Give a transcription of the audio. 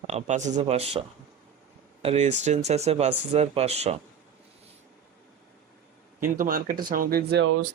5500, resistance আছে 5500। কিন্তু মার্কেটের সামগ্রিক যে অবস্থা।